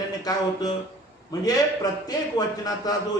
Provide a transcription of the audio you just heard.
काय होतं, म्हणजे प्रत्येक वचनाचा जो.